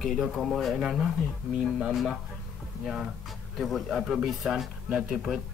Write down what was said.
Quiero como el alma de mi mamá. Ya te voy a improvisar, no te puedo.